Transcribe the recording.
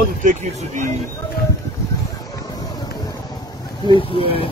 Want to take you to the place where.